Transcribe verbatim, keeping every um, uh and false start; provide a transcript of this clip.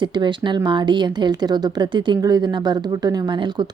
ಸಿಚುವೇಶ್ನಲ್ಲಿ ಮಾಡಿ ಅಂತ ಹೇಳ್ತಿರೋದು. ಪ್ರತಿ ತಿಂಗಳು ಇದನ್ನು ಬರೆದ್ಬಿಟ್ಟು ನೀವು ಮನೇಲಿ ಕೂತ್ಕೊಂಡು.